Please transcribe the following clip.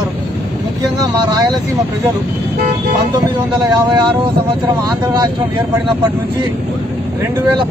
ముఖ్యంగా మా రాయలసీమ ప్రజలు 1956వ సంవత్సరం ఆంధ్ర రాష్ట్రం ఏర్పడినప్పటి నుంచి 2000.